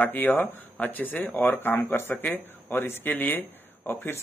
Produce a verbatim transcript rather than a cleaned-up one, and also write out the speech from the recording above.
ताकि यह अच्छे से और काम कर सके। और इसके लिए और फिर।